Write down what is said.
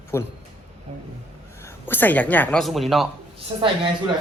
พุ่น โอ้ยใส่ยากๆเนาะสมมุติเนาะ ใส่ไงสุดเลย